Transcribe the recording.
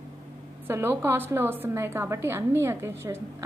So లో కాస్ట్లో వస్తున్నాయి కాబట్టి అన్ని అకేషన్.